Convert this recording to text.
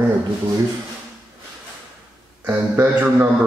I do believe. And bedroom number